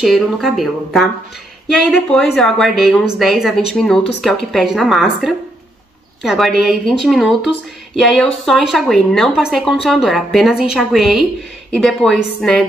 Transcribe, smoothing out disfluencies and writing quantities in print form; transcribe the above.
Cheiro no cabelo, tá? E aí depois eu aguardei uns 10 a 20 minutos, que é o que pede na máscara. Aguardei aí 20 minutos e aí eu só enxaguei, não passei condicionador, apenas enxaguei. E depois, né,